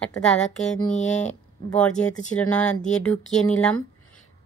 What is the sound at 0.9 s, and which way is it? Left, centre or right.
Speech, left.